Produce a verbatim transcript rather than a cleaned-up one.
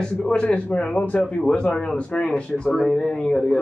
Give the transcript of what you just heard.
What's your Instagram? I'm gonna tell people it's already on the screen and shit, so man, they ain't gotta get.